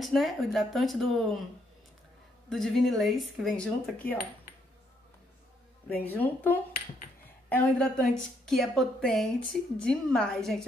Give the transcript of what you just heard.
Né? O hidratante do Divinylace, que vem junto aqui, ó. Vem junto. É um hidratante que é potente demais, gente.